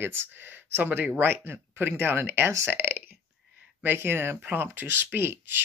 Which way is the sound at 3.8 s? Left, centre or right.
Right.